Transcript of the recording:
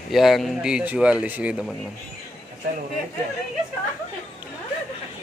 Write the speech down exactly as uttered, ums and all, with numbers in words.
Yang dijual di sini teman-teman.